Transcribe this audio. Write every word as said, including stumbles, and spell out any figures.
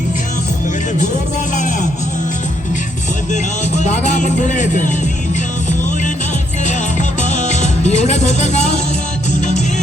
जोरदार टाळ्या. दादा, आपण पुढे यायचंय. एवढ्यात होतं का?